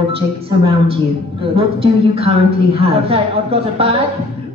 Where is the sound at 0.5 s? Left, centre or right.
Centre.